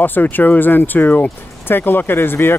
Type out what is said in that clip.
Also chosen to take a look at his vehicle.